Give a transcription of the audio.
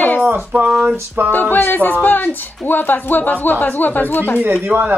Oh, Sponge, Sponge, Tú puedes, Sponge. Guapas, guapas, guapas, guapas, guapas. Le dio a la